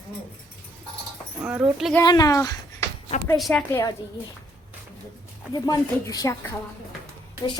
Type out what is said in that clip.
રોટલી ગયા ને આપણે શાક લેવા જઈએ. આજે મન થઈ ગયું શાક ખાવાનું. તો.